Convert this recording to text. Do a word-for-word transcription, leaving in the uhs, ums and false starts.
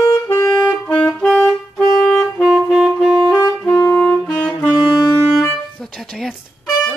So, Chacha, jetzt.